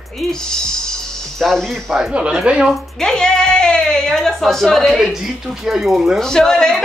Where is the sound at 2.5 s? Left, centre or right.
Centre.